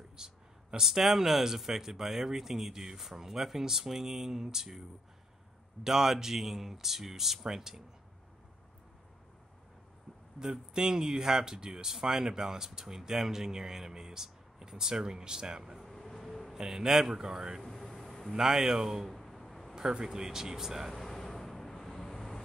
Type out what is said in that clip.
Now, stamina is affected by everything you do, from weapon swinging to dodging to sprinting. The thing you have to do is find a balance between damaging your enemies and conserving your stamina. And in that regard, Nioh perfectly achieves that.